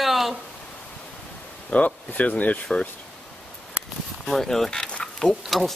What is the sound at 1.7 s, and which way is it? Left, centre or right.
Speech, left.